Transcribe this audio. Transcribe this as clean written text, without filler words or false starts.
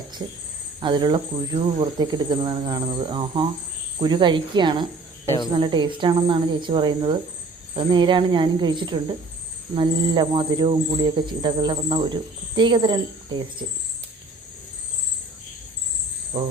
അതിലുള്ള കുരു പുറത്തേക്ക് എടുക്കുന്നതാണ് കാണുന്നത്. ആഹാ, കുരു കഴിക്കുകയാണ്. കഴിച്ച് നല്ല ടേസ്റ്റാണെന്നാണ് ചേച്ചി പറയുന്നത്. അത് നേരാണ്, ഞാനും കഴിച്ചിട്ടുണ്ട്. നല്ല മധുരവും പുളിയൊക്കെ ഇടകലർന്ന ഒരു പ്രത്യേകതരം ടേസ്റ്റ്.